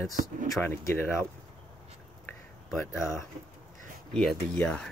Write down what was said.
Trying to get it out, but yeah, the